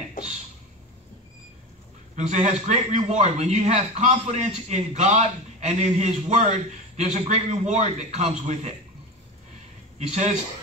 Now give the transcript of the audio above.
Because it has great reward. When you have confidence in God and in His Word, there's a great reward that comes with it. He says,